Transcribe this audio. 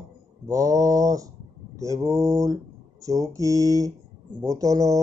Bus, table, ଚୌକି, ବୋତଲ।